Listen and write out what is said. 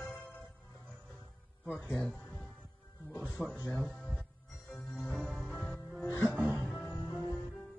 Fucking. What the fuck, Jim?